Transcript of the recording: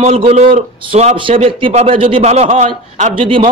আমলগুলোর সওয়াব সে ব্যক্তি পাবে যদি ভালো হয়, আর যদি।